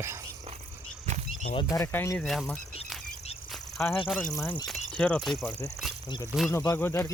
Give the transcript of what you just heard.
વધારે કાંઈ નહીં થાય આમાં, ખાહે ખરો ને એમાં છેરો થઈ પડશે, કેમ કે ધૂળનો ભાગ વધારે.